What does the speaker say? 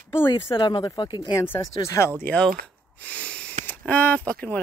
beliefs that our motherfucking ancestors held, yo. Fucking whatever.